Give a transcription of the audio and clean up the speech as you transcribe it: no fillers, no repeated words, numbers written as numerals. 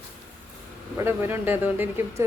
ഇവിടെ ഇവരുണ്ട്, അതുകൊണ്ട് എനിക്ക്.